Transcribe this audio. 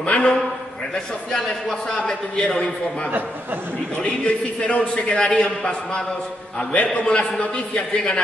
Romano, redes sociales, WhatsApp me tuvieron informado. Tito Livio y Cicerón se quedarían pasmados al ver cómo las noticias llegan a